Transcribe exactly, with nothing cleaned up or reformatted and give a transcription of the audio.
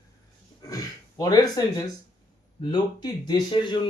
পরের সেন্টেন্স, লোকটি দেশের জন্য।